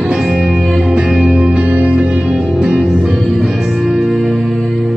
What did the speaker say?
(no speech)